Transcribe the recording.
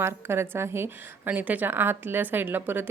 Mark करायचा आहे आणि त्याच्या आतल्या साईडला परत.